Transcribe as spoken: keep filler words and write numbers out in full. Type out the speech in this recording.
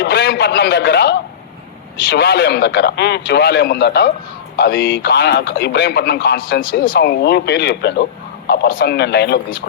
ఇబ్రహీంపట్నం దగ్గర శివాలయం దగ్గర శివాలయం ఉందట. అది కా ఇబ్రహీంపట్నం కాన్స్టిట్యున్సీ, సమ్ ఊరు పేరు చెప్పాడు. ఆ పర్సన్ నేను లైన్ లోకి తీసుకుంటాను.